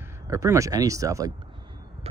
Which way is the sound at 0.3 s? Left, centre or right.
Centre.